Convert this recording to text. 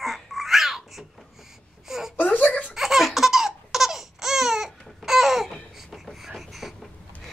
11 seconds.